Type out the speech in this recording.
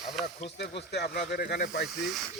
আমরা খুঁজতে খুঁজতে আপনাদের এখানে পাইছি।